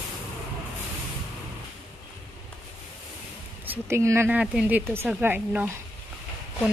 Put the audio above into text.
So, tingnan natin dito sa guard, no? Kung